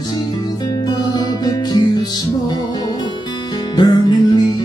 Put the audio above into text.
See the barbecue smoke burning.